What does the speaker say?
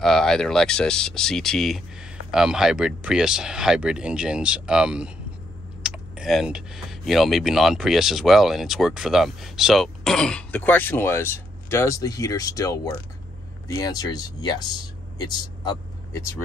Either Lexus CT hybrid, Prius hybrid engines, and, you know, maybe non-Prius as well, and it's worked for them. So the question was, does the heater still work? The answer is yes. It's up. It's